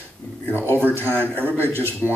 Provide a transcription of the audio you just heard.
You know, overtime, everybody just wants.